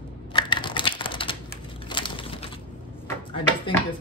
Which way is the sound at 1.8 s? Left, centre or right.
Centre.